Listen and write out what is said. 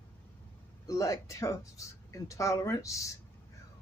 Lactose intolerance.